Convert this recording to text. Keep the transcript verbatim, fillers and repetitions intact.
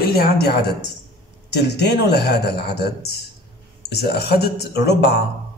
اللي عندي عدد تلتينه لهذا العدد، إذا أخذت ربع.